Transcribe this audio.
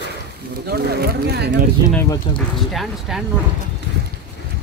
Energy नहीं बचा कुछ। स्टैंड स्टैंड ನೋಡ್ರಿ.